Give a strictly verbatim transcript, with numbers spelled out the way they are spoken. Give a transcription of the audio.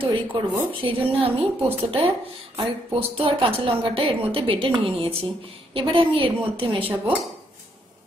তৈরি করব, সেই জন্য আমি পোস্তটা আর পোস্ত আর কাঁচা লঙ্কাটা এর মধ্যে বেটে নিয়ে নিয়েছি। এবারে আমি এর মধ্যে মেশাবো।